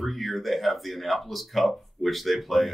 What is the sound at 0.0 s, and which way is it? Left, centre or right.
Speech, centre.